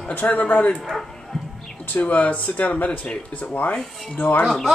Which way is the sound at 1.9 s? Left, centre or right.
Left.